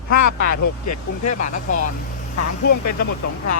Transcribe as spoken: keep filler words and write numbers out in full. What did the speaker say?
ห้าแปดหกเจ็ด กรุงเทพมหานคร หางพ่วงเป็นสมุทรสงคราม